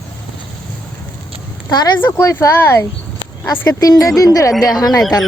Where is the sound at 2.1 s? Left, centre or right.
Left.